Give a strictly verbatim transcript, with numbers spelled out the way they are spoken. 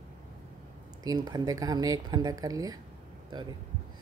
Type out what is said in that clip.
तीन फंदे का हमने एक फंदा कर लिया, सॉरी।